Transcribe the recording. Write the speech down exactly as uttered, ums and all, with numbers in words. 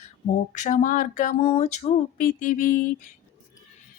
మోక్ష మార్గము చూపితివి.